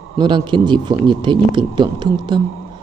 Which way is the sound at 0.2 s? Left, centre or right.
Centre.